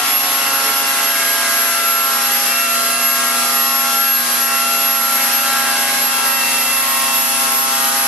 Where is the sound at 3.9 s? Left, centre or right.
Centre.